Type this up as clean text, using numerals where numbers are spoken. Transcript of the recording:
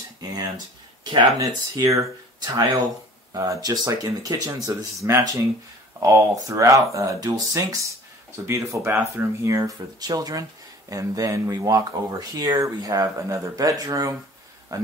And cabinets here, tile, just like in the kitchen. So this is matching all throughout, dual sinks. So beautiful bathroom here for the children. And then we walk over here, we have another bedroom.